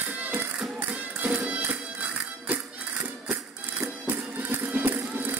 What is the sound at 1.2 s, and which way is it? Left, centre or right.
Music, right.